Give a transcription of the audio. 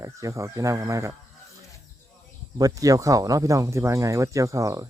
เกี่ยวข้าวเกี่ยวน้ำกันมากับ เบิดเกี่ยวข้าวเนาะพี่น้อง อธิบายไงเบิดเกี่ยวข้าว